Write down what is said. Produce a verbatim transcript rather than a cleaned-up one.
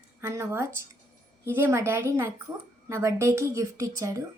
అన్న వాచ్. ఇదే మా డాడీ నాకు నా బర్త్డేకి గిఫ్ట్ ఇచ్చాడు.